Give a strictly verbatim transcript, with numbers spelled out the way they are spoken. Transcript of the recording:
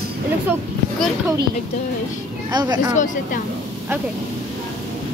It looks so good, Cody. It does. Okay. um, Let's go sit down. Okay.